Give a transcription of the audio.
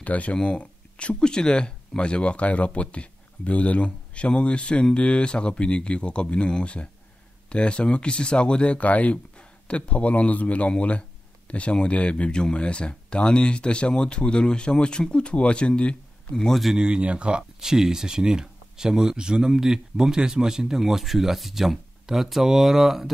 ད་ཤ་མོ་ཆུང་ཀུ་ཅིག་ལས་མ་བཞག་པར་ག་ར་སྤོ་སྟེ་འབདཝ་ད་ལུ་ཤ་མོ་གི་སོན་འདི་ས་ཁར་བུད་ནི་གི་གོ་སྐབས་མིན་ནུག་ཟེར། ཏེ་ཤ་མོ་སྐྱེ་སའི་ས་གོ་འདི་ག་ར་ཏེ་ཕག་པ་ལོང་དོ་བཟུམ་སྦེ་ལོངམ་གོ་ལས། ཏེ་ཤ་མོ་འདི་མེདཔ་འགྱོཝ་མས་ཟེར། ད་ཨ་ནི་ད་ཤ་མོ་འཐུ་ད་ལུ་ཤ་མོ་ཆུང་ཀུ་འཐུ་བ་ཅིན་འདི་ངོ་འཛོལ་ནི་གི་ཉེན་ཁ་ཆེ་ཟེར་ཞུ་ནི་ལགས། ཤ་མོ་གཟུགས་རྣམ་འདི་སྦོམ་ཐལ་སོང་པ་ཅིན་ཏེ་ངོ་ཕྱུ་ད་ཨ་ཙི་འཇམ། ད་རྩ་བ་ར་